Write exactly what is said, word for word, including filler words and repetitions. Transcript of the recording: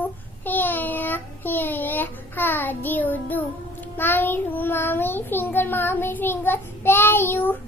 Here, here, how do you do? Mommy, mommy finger, mommy finger, where you?